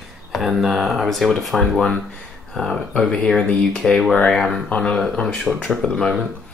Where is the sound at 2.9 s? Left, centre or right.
Centre.